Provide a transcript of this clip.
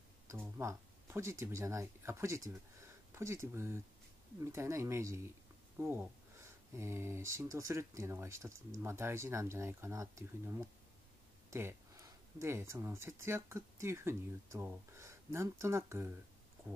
まあ、ポジティブじゃない、あ、ポジティブみたいなイメージを、浸透するっていうのが一つ、まあ、大事なんじゃないかなっていうふうに思って、で、その節約っていうふうに言うと、なんとなく、こ